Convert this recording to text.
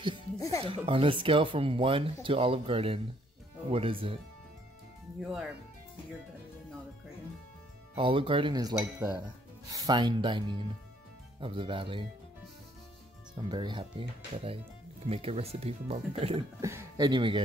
It's so On a scale from 1 to Olive Garden, what is it? You're better than Olive Garden. Olive Garden is like the fine dining of the valley. So I'm very happy that I can make a recipe from Olive Garden. Anyway, guys.